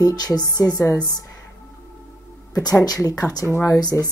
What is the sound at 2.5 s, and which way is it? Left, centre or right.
Speech, left.